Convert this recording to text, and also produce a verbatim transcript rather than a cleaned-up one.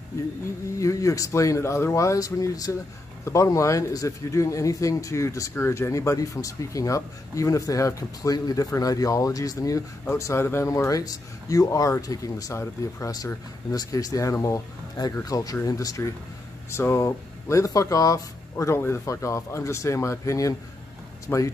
You, you, you explain it otherwise when you say that. The bottom line is, if you're doing anything to discourage anybody from speaking up, even if they have completely different ideologies than you outside of animal rights, you are taking the side of the oppressor, in this case, the animal agriculture industry. So lay the fuck off or don't lay the fuck off. I'm just saying my opinion. It's my YouTube.